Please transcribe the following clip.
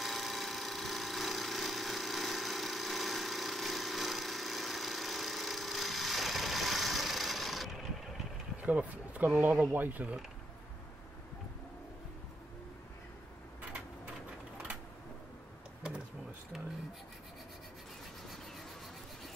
It's got a lot of weight in it. There's my stone.